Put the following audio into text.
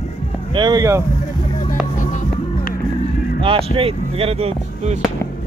There we go. Straight. We gotta do.